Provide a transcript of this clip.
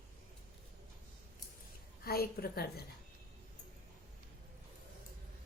हा एक प्रकार झाला.